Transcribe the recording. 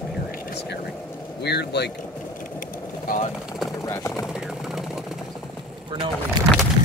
Period. They scare me. Weird, like, odd, irrational fear for no fucking reason. For no reason.